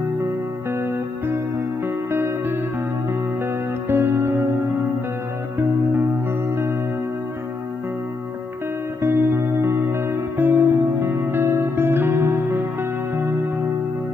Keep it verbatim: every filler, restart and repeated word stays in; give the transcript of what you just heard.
(no speech)